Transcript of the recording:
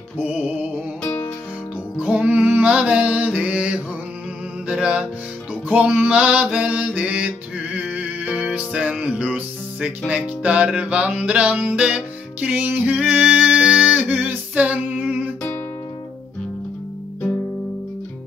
På. Då komma väl de hundra, då komma väl de tusen lusseknektar vandrande kring husen.